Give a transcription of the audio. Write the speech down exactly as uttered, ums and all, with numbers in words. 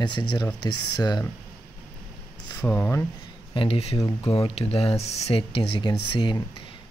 Messenger of this uh, phone. And if you go to the settings, you can see.